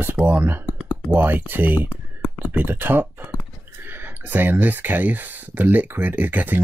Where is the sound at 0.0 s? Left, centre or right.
Right.